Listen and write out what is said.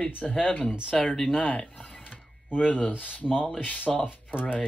Pizza Heaven Saturday night with a smallish soft puree.